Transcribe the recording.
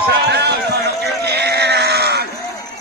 Aplausos, lo que quieran.